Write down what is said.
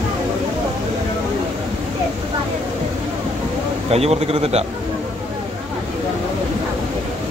കൈ പുറത്തേക്ക് തെറ്റാ.